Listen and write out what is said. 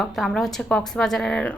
তো আমরা হচ্ছে কক্সবাজারের।